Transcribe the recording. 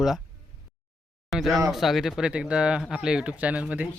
मित्रांनो, स्वागत आहे परत एकदा आपल्या यूट्यूब चॅनलमध्ये.